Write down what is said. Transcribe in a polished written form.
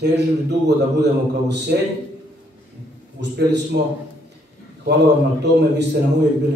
Težili dugo da budemo kao Senj, uspjeli smo. Hvala vam na tome, vi ste nam uvijek bili.